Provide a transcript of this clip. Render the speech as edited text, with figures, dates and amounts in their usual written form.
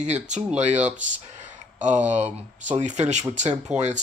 He hit 2 layups. So he finished with 10 points.